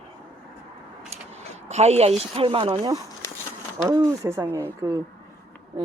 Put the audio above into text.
가이아 28만원이요? 어휴, 세상에.